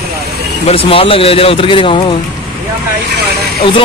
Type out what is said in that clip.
बड़े स्मार्ट लग रहे हो, जरा उतर के दिखाओ। उतरो।